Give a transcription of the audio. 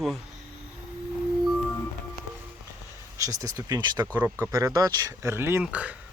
Шестиступінчата коробка передач, R-Link.